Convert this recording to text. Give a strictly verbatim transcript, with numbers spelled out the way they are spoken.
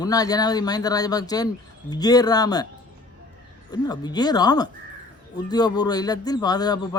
முன்னாள் ஜனாதிபதி மஹிந்த ராஜபக்சேன் விஜயராம என்ன விஜயராம உத்தியோகபூர்வ இல்லத்தில் பாதுகாப்பு.